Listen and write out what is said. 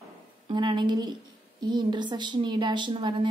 അങ്ങനെയാണെങ്കിൽ E intersection E dash എന്ന് പറയുന്നത്.